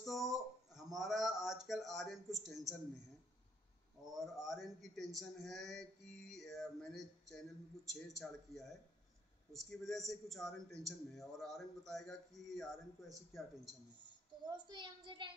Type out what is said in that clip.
तो हमारा आजकल आर्यन कुछ टेंशन में है और आर्यन की टेंशन है कि मैंने चैनल में कुछ छेड़छाड़ किया है, उसकी वजह से कुछ आर्यन टेंशन में है और आर्यन बताएगा कि आर्यन को ऐसी क्या टेंशन है। तो दोस्तों ये मुझे।